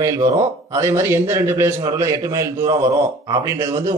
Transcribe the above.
Mile வரும், அதே மாதிரி எந்த ரெண்டு பிளேஸ்க்கு நடுவில் 8 மைல் தூரம் வரும் அப்படின்றது வந்து.